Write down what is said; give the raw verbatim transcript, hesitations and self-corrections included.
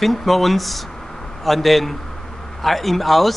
Befinden wir uns an den, im Aus.